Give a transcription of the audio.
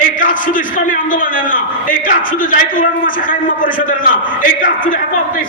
এই কাজ শুধু ইসলামী আন্দোলনের না, এই কাজ শুধু জাইতুল উলামা শাখা পরিষদের না, এই কাজ শুধু হেফাজতে।